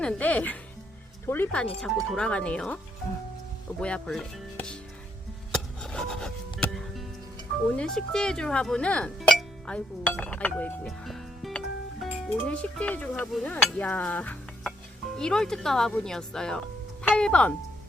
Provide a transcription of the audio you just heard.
했는데 돌림판이 자꾸 돌아가네요. 뭐야 벌레. 오늘 식재해줄 화분은 아이고 아이고 아이고야. 오늘 식재해줄 화분은 야 1월 특가 화분이었어요. 8번.